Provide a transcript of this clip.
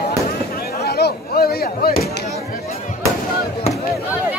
Hello ओए भैया ओए।